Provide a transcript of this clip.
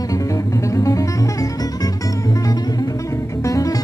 (no speech)